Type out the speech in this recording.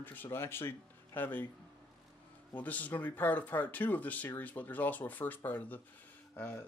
Interested, I actually have a, well, this is going to be part of part two of this series, but there's also a first part of the